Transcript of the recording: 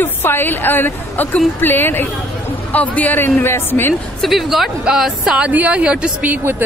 To file a complaint of their investment. So we've got Sadia here to speak with